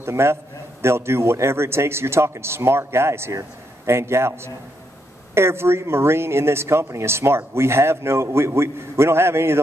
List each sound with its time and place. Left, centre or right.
0.0 s speech: right